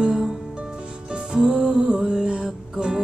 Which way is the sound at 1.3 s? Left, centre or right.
Right.